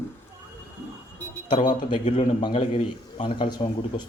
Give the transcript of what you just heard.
తర్వాత దగ్గరలోని మంగళగిరి పానకాల స్వామి గుడికి వస్తుంది.